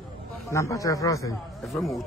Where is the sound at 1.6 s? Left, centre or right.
Centre.